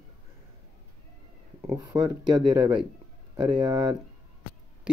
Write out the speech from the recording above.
Offer क्या दे रहा है भाई? अरे यार।